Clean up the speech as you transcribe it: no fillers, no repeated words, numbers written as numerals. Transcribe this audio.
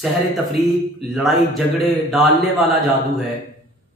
सहर तफरीक, लड़ाई झगड़े डालने वाला जादू है।